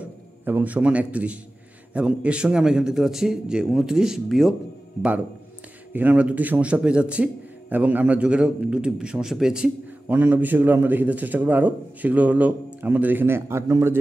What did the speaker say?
এবং সমান 31, এবং এর সঙ্গে আমরা এখানে দেখতে পাচ্ছি যে 29 বিয়োগ 12। এখানে আমরা দুটি সমস্যা পেয়ে যাচ্ছি এবং আমরা যোগেরও দুটি সমস্যা পেয়েছি। অন্যান্য বিষয়গুলো আমরা দেখে দেওয়ার চেষ্টা করবো আরও। সেগুলো হলো আমাদের এখানে 8 নম্বরে যে